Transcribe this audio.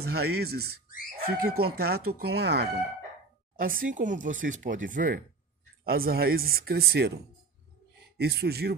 As raízes fiquem em contato com a água. Assim como vocês podem ver, as raízes cresceram e surgiram.